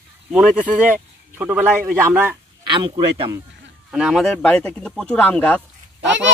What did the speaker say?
মনে হইতেছে যে ছোটবেলায় ওই যে আমরা আম কুড়াইতাম, মানে আমাদের বাড়িতে কিন্তু প্রচুর আম গাছ, তারপর।